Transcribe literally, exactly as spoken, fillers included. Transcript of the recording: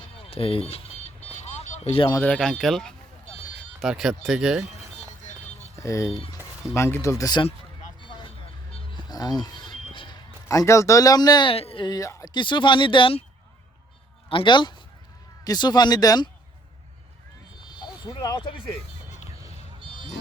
তো এই ওই যে আমাদের এক আঙ্কেল তার ক্ষেত থেকে এই বাঙ্গি তুলতেছেন। আং- আঙ্কেল, তাহলে আপনি এই কিছু পানি দেন। আঙ্কেল, কিছু পানি দেন।